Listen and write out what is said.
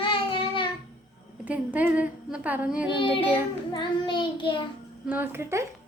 ഇതെന്താ ഇത്? ഒന്ന് പറഞ്ഞു, ഇതെന്തൊക്കെയാ? നോക്കട്ടെ.